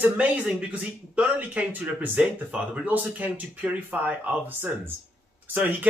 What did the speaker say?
It's amazing because he not only came to represent the Father, but he also came to purify our sins. So he